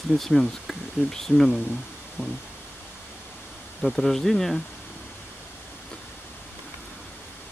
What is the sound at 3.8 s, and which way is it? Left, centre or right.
Speech, centre.